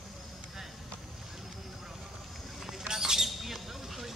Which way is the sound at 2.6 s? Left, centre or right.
Centre.